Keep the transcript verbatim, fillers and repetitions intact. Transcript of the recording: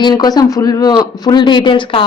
దీనికోసం full full details.